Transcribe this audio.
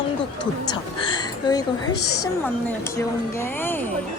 한국 도착. 여기가 훨씬 많네요. 귀여운 게.